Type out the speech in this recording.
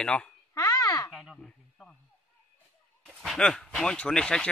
No. Muab nchuav nej saib.